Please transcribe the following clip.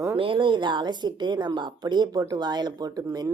மேலும் இதை அலசிட்டு நம்ம அப்படியே போட்டு வாயில போட்டு மென்று.